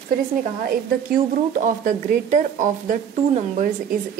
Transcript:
फिर इसने कहा if the cube root of the greater of the two numbers is